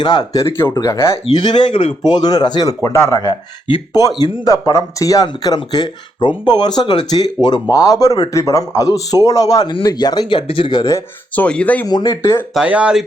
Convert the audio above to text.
தெறிக்க விட்டுருக்காங்க. இதுவே எங்களுக்கு போதும்னு ரசிகர்கள் கொண்டாடுறாங்க. இப்போ இந்த படம் சியான் விக்ரமுக்கு ரொம்ப வருஷம் கழிச்சு ஒரு மாபெரும் வெற்றி படம். அதுவும் சோலோவா நின்று இறங்கி அடிச்சிருக்காரு. ஸோ இதை முன்னிட்டு தயாரிப்பு.